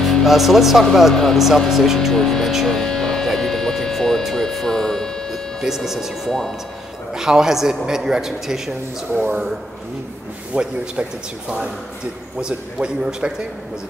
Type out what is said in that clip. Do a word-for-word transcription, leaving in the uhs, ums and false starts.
Uh, so let's talk about uh, the Southeast Asian tour. You mentioned that you've been looking forward to it for basically since you formed. How has it met your expectations or what you expected to find? Did, was it what you were expecting? Was it